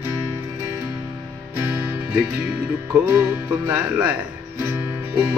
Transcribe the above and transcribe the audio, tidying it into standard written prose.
できることなら。お